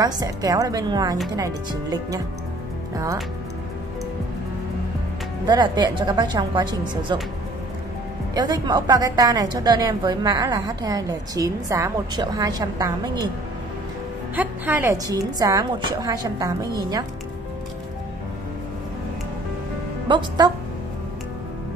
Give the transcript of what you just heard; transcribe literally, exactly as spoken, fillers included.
Bác sẽ kéo ra bên ngoài như thế này để chỉnh lịch nha. Đó. Rất là tiện cho các bác trong quá trình sử dụng. Yêu thích mẫu Paqueta này chốt đơn em với mã là H hai không chín, giá một triệu hai trăm tám mươi nghìn. H hai không chín giá một triệu hai trăm tám mươi nghìn nhé. Box tốc.